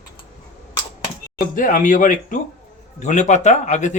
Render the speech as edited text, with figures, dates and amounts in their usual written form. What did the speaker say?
মধ্যে আমি এবার একটু ধনে পাতা আগে থেকে।